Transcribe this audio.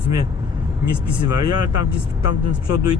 W sumie nie spisywali, ale tamten z przodu i